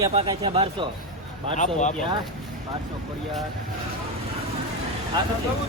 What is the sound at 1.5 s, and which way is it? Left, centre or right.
Speech, centre.